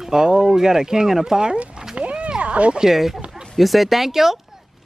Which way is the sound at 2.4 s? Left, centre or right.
Right.